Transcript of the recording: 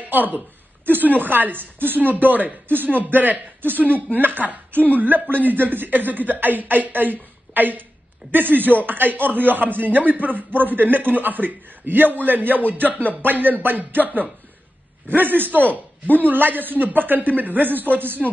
Ordre ci suñu xaalis, ci suñu doore, ci suñu deret, ci suñu naqar, suñu lépp la ñuy jël di ci exécuter ay décision ak ay ordre yoo xam si ni ñamuy profité nekkuñu Afrique. Yeewu leen, yeewu jot na, bañ leen, bañ jot na. Résistons bu ñu laajee suñu bakkan tamit, résistons ci suñu.